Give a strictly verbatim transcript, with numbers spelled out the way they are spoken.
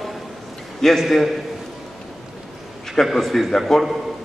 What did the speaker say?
Este, și cred că o să fiți de acord,